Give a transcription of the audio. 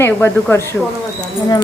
એવું બધું કરશું. અને.